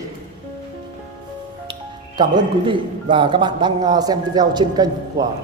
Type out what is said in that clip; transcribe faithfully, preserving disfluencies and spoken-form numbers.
Cảm ơn quý vị và các bạn đang xem video trên kênh của.